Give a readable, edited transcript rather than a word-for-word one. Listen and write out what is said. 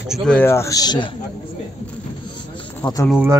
Juda yaxshi. Patologlar.